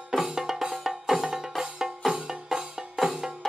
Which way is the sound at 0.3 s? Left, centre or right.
Centre.